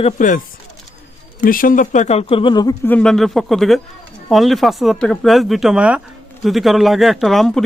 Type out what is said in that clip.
টাকা প্রাইস। নিঃসন্দেহে আপনারা কাল করবেন রফিক পিজন ব্র্যান্ডের পক্ষ থেকে অনলি 5000 টাকা প্রাইস। দুইটা মায়া যদি কারো লাগে, একটা রামপুরি।